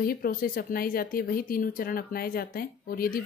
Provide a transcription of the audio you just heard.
वही प्रोसेस अपनाई जाती है, वही तीनों चरण अपनाए जाते हैं। और यदि